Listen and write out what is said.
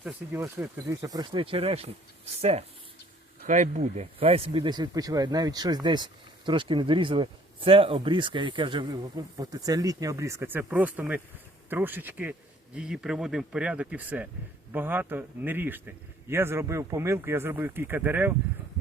Це все діло швидко. Дивіться, пройшли черешні. Все. Хай буде, хай собі десь відпочиває. Навіть щось десь трошки не дорізали. Це обрізка, яка вже це літня обрізка. Це просто ми трошечки її приводимо в порядок і все. Багато не ріжте. Я зробив помилку, я зробив кілька дерев.